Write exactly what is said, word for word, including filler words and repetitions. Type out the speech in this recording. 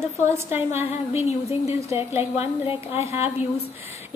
The first time I have been using this rack, like one rack I have used.